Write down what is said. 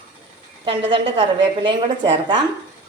രണ്ട് തണ്ട് കറിവേപ്പിലയും കൂടെ ചേർക്കാം.